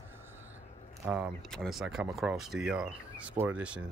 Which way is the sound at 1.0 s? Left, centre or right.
Centre.